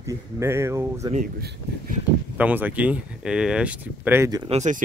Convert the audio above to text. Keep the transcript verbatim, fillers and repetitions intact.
Meus amigos, estamos aqui, é este prédio, não sei se